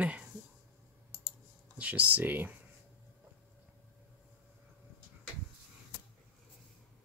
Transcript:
Let's just see.